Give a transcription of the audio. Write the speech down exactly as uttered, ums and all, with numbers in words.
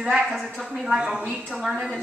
That because it took me like a week to learn it in.